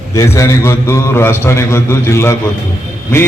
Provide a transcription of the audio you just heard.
దేశానికి వద్దు, రాష్ట్రానికి వద్దు, జిల్లాకు వద్దు. మీ